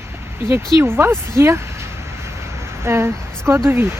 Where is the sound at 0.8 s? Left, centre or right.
Right.